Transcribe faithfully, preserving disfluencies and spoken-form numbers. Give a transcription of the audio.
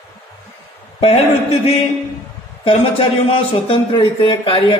પહેલ વૃત્તિથી કર્મચારીઓમાં સ્વતંત્ર રીતે કાર્ય.